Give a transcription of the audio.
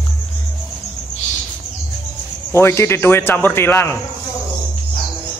Oh, iki dituwit campur tilang.